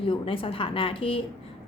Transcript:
อยู่ในสถานะที่